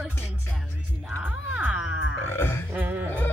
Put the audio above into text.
Sounds nice.